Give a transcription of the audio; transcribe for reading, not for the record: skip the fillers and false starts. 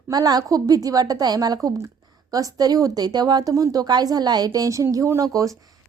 मला खूप भीती वाटत आहे, मला खूप कसतरी होते. तेव्हा तो म्हणतो, काय झालं आहे, टेन्शन घेऊ नकोस.